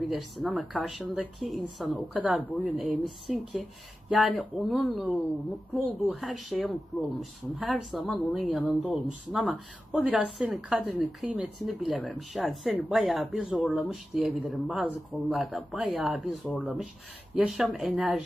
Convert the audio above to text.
Bilirsin ama karşındaki insana o kadar boyun eğmişsin ki yani onun mutlu olduğu her şeye mutlu olmuşsun. Her zaman onun yanında olmuşsun ama o biraz senin kadrini kıymetini bilememiş. Yani seni bayağı bir zorlamış diyebilirim. Bazı konularda bayağı bir zorlamış. Yaşam enerji.